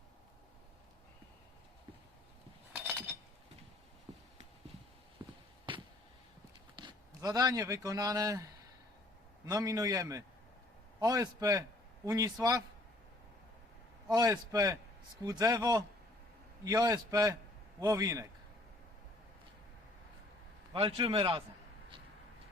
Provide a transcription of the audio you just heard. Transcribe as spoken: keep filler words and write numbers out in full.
Zadanie wykonane. Nominujemy O S P Unisław, O S P Skłudzewo i O S P Łowinek. Walczymy razem.